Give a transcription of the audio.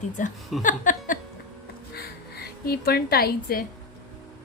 तिचा. ही पण ताईच आहे.